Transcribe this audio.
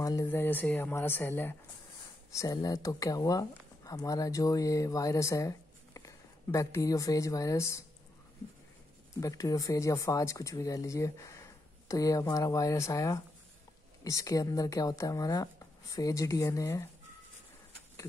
मान लेते हैं जैसे हमारा सेल है तो क्या हुआ, हमारा जो ये वायरस है, bacteriophage virus, bacteriophage या फाज कुछ भी कह लीजिए, तो ये हमारा वायरस आया, इसके अंदर क्या होता है, हमारा फेज डीएनए है।